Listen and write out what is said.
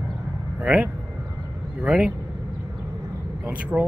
All right? You ready? Don't scroll.